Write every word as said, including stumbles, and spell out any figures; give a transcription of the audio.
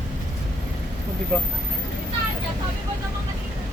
O, di ba?